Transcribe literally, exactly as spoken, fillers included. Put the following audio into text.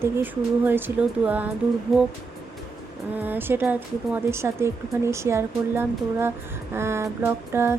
থেকে শুরু হয়েছিল দুর্ভোগ, সেটা আজকে তোমাদের সাথে একটুখানি শেয়ার করলাম। তোমরা ব্লগটা।